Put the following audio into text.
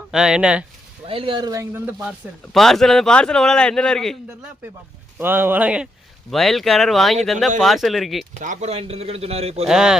என்ன? வயல்காரர் வாங்கி தந்த பார்சல். பார்சல், அந்த பார்சல் எவ்வளோ என்னென்ன இருக்கு? தெரியல, போய் பார்ப்போம். வாங்க வாங்க. வயல்காரர் வாங்கி தந்த பார்சல் இருக்கு. சாப்பாடு வாங்கிட்டு இருந்திருக்கேன்னு சொன்னாரு. ஆ.